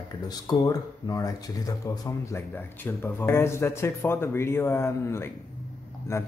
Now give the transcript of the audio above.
To do score, not actually the performance, like the actual performance. Guys, that's it for the video, and like nothing.